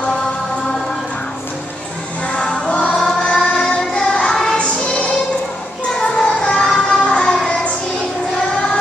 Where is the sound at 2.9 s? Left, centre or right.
Centre.